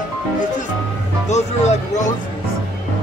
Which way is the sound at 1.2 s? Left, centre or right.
Left.